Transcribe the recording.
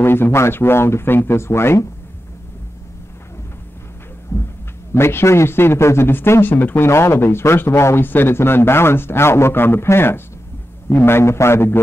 Reason why it's wrong to think this way. Make sure you see that there's a distinction between all of these. First of all, we said it's an unbalanced outlook on the past. You magnify the good.